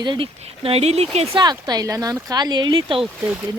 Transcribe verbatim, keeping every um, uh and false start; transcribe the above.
ನಡಿ ನಡಿಲಿಕ್ಕೆ ಸಹ ಆಗ್ತಾ ಇಲ್ಲ, ನಾನು ಕಾಲು ಎಳಿತಾ ಹೋಗ್ತಾ ಇದ್ದೇನೆ.